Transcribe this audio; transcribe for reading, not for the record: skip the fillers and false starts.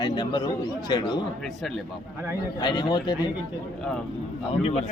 ఆయన నెంబరు ఇచ్చాడు. ఇస్తాడులే బాబు. ఆయన ఏమవుతుంది?